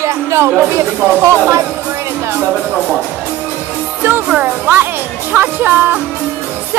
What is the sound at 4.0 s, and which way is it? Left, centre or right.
Speech, right.